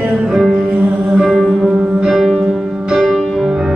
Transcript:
Him.